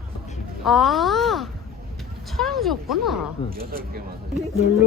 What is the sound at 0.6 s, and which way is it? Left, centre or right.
A child's voice, centre.